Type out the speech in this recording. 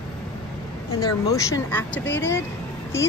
And they're motion activated. These